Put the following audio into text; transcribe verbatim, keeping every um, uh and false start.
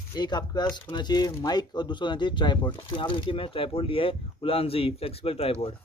एक आपके पास होना चाहिए माइक और दूसरा होना चाहिए ट्राइपॉड। तो यहाँ पे देखिए मैंने ट्राइपॉड लिया है Ulanzi flexible tripod.